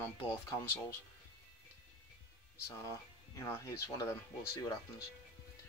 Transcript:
On both consoles. So, you know, it's one of them. We'll see what happens.